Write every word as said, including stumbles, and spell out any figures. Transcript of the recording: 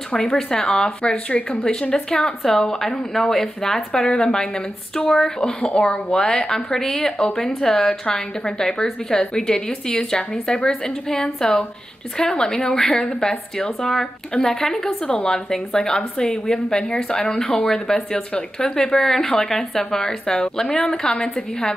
twenty percent off registry completion discount, so I don't know if that's better than buying them in store or what. I'm pretty open to trying different diapers because we did used to use Japanese diapers in Japan, so just kind of let me know where the best deals are. And that kind of goes with a lot of things. Like obviously we haven't been here, so I don't know where the best deals for like toilet paper and all that kind of stuff are. So let me know in the comments if you have